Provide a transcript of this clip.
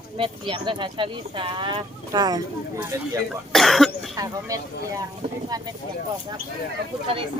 แม่เตียงนะคะชาลิสา ค่ะ ค่ะของแม่เตียงบ้านแม่เตียงบอกครับของคุณชาลิสา